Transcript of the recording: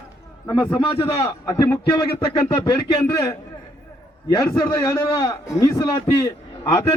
ನಮ್ಮ ಸಮಾಜದ ಅತಿ ಮುಖ್ಯವಾಗಿರ್ತಕ್ಕಂಥ ಬೇಡಿಕೆ ಅಂದ್ರೆ 2002ರ ಮೀಸಲಾತಿ ಆದೇಶ.